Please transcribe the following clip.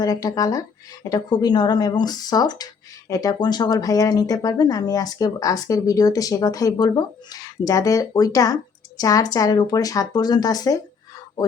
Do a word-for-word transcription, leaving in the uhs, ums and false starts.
একটা কালার। এটা খুবই নরম এবং সফট। এটা কোন সকল ভাইয়ারা নিতে পারবেন, আমি আজকে আজকের ভিডিওতে সে কথাই বলবো। যাদের ওইটা চার, চারের উপরে সাত পর্যন্ত আছে। ওই।